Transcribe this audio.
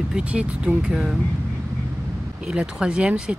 Petite, donc. Et la troisième, c'est